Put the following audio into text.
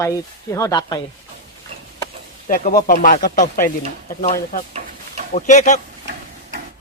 ที่เฮาดัดไป แต่ก็บ่ประมาทก็ต้องใส่ลิ่มจักหน่อยนะครับ โอเคครับ